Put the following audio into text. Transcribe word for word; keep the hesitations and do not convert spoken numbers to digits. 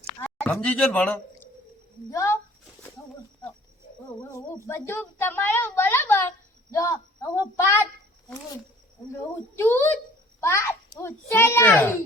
સમજી ગયો ને ભણા? જો, બધું તમારું બરાબર. જો, હું પાંચ, હું દૂધ પાંચ. શું કે?